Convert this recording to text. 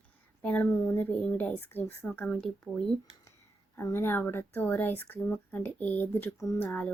അപ്പോൾ ഞങ്ങൾ മൂന്ന് പേരും കൂടി ഐസ്ക്രീംസ് നോക്കാൻ വേണ്ടി പോയി. അങ്ങനെ അവിടുത്തെ ഓരോ ഐസ്ക്രീമൊക്കെ കണ്ട് ഏതെടുക്കും എന്ന്.